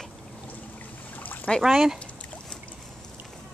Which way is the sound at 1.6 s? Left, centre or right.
Centre.